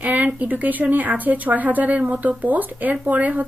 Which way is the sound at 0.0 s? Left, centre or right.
Right.